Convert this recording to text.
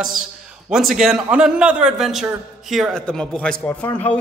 Once again on another adventure here at the Mabuhay Squad Farmhouse.